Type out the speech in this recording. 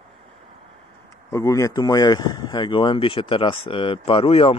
Ogólnie tu moje gołębie się teraz parują.